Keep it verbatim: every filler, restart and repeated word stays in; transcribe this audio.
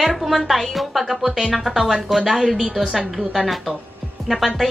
Pero pumantay yung pagkaputi ng katawan ko dahil dito sa gluta na to. Napantay.